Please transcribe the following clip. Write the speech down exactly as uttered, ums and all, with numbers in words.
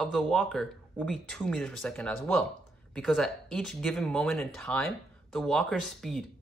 of the walker will be two meters per second as well, because at each given moment in time, the walker's speed